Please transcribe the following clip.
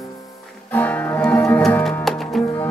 (no speech)